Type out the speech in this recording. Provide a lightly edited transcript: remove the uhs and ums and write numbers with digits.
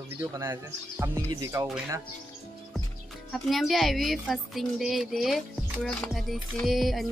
Video banai ase, apni ke dikhabo koina. Apni khan bi ahibi fasting day te pura bika dise.